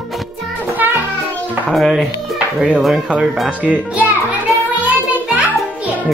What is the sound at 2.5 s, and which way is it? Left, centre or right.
A child's voice, centre.